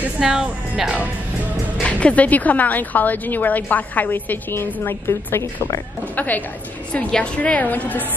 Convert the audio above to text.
This now? No. Because if you come out in college and you wear like black high-waisted jeans and like boots, like it could work. Okay guys, so yesterday I went to the